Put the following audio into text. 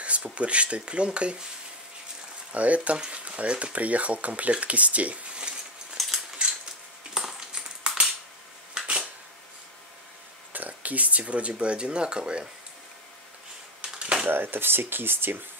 С пупырчатой пленкой. А это приехал комплект кистей. Так, кисти вроде бы одинаковые. Да, это все кисти.